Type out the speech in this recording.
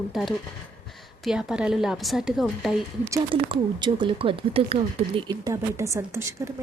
ఉంటారు. వ్యాపారాలు లాభసాటిగా ఉంటాయి. విద్యార్థులకు, ఉద్యోగులకు అద్భుతంగా ఉంటుంది. ఇంటా బయట సంతోషకరమైన.